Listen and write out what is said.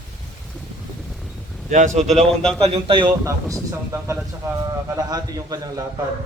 Yan, so dalawang dangkal yung tayo, tapos isang dangkal at saka kalahati yung kanyang lapad.